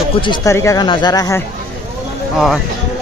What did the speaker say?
कुछ इस तरीके का नज़ारा है। और।